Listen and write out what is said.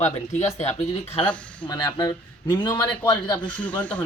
পাবেন, ঠিক আছে? আপনি যদি খারাপ মানে আপনার নিম্নমানের কোয়ালিটিতে আপনি শুরু করেন তখন।